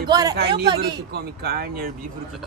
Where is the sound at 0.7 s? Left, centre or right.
Right.